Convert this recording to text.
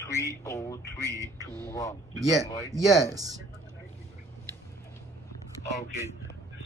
30321. Is Yeah. that right? Yes. Okay.